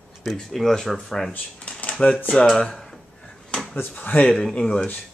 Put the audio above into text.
Speaks English or French. Let's play it in English.